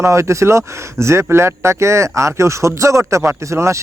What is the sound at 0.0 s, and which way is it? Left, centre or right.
A man's voice, right.